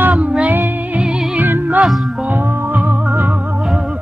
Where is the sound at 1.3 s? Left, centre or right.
Right.